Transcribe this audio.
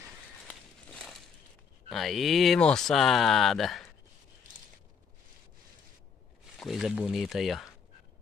Aí, moçada. Coisa bonita aí, ó.